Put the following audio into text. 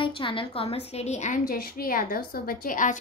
My channel Commerce Lady, I am Jayashree Yadav. So बच्चे, आज